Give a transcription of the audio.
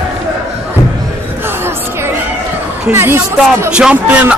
Oh, that's scary. Can you stop jumping